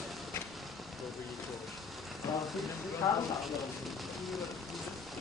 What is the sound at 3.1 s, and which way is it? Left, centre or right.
Speech, left.